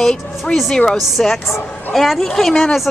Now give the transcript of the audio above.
306, and he came in as a